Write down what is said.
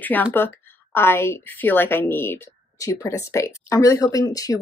Patreon book, I feel like I need to participate. I'm really hoping to